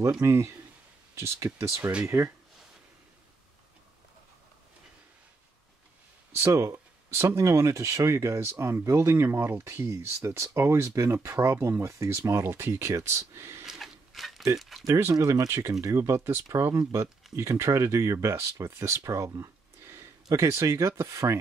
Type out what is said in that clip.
Let me just get this ready here. So, something I wanted to show you guys on building your Model Ts that's always been a problem with these Model T kits. There isn't really much you can do about this problem, but you can try to do your best with this problem. Okay, so you got the frame.